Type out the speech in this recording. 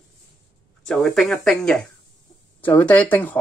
就會叮一叮嘅，就會叮一叮。